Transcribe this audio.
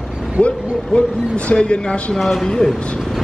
What do you say your nationality is?